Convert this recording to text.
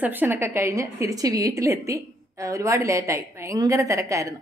റിസപ്ഷനൊക്കെ കഴിഞ്ഞ് തിരിച്ച് വീട്ടിലെത്തി. ഒരുപാട് ലേറ്റായി, ഭയങ്കര തിരക്കായിരുന്നു.